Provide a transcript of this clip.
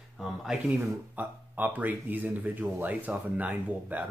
I can even operate these individual lights off a 9-volt battery.